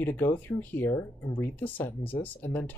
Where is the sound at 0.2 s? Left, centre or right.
Left.